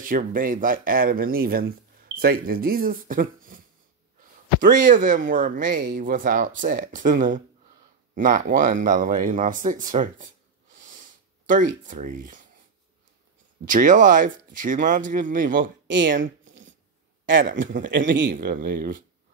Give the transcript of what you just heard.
You're made like Adam and Eve and Satan and Jesus. Three of them were made without sex. Not one, by the way, not six. Right? Three. Tree of life, tree of knowledge of good and evil, and Adam and Eve. And Eve.